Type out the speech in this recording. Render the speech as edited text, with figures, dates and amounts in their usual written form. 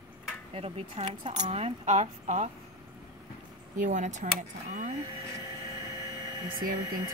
It'll be turned to on, off, off. You want to turn it to on. You see everything.